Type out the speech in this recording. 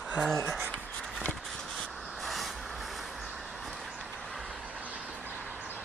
Right.